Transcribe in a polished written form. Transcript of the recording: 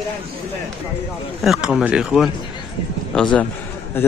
Aqqawem a lixwan. Ɣzam.